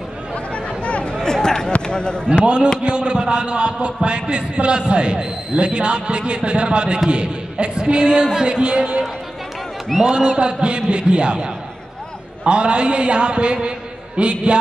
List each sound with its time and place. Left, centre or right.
0.5 s chatter: left
1.2 s a sound: left
1.9 s speech: left
2.4 s a man's voice: right
10.0 s a man's voice: right